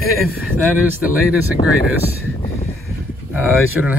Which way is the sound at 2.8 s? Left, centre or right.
Centre.